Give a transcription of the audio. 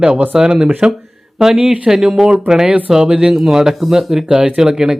അവസാന നിമിഷം അനീഷ് അനുമോൾ പ്രണയ സാഫല്യം നടക്കുന്ന ഒരു കാഴ്ചകളൊക്കെയാണ്.